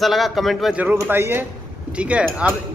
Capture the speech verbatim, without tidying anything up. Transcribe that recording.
लगा कमेंट में ज़रूर बताइए, ठीक है। अब।